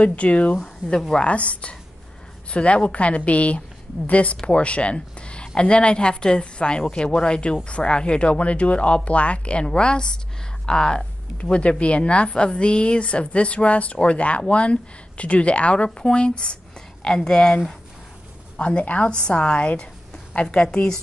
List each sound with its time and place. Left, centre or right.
0.0 s a woman's voice: left
11.3 s a woman's voice: left
18.6 s speech: left
19.0 s a woman's voice: left